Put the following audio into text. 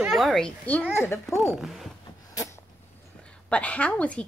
Worry into the pool. But how was he